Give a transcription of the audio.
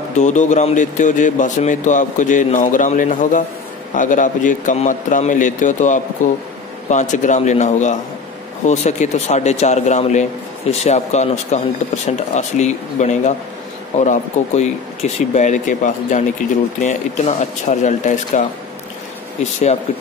2-2 ग्राम लेते हो जे भस्म में तो आपको जे 9 ग्राम लेना होगा। अगर आप ये कम मात्रा में लेते हो तो आपको 5 ग्राम लेना होगा। हो सके तो 4.5 ग्राम लें, इससे आपका नुस्खा 100% असली बनेगा और आपको कोई किसी वैद्य के पास जाने की ज़रूरत नहीं है। इतना अच्छा रिजल्ट है इसका। इससे आपकी।